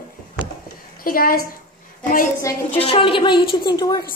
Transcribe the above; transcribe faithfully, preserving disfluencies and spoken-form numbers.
Hey guys, my, That's the second time I've just trying to get my YouTube thing to work.